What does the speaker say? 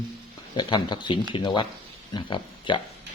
และท่านทักษิณชินวัตรนะครับ จะ